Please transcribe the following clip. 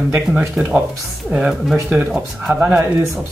Entdecken möchtet, ob es Havanna ist, ob es